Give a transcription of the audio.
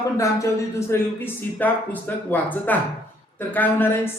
आपण रामच्या ऐवजी दुसरं घेऊ की सीता पुस्तक वाचत आहे. तर काय होणार आहे?